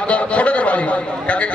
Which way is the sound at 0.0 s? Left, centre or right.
Left.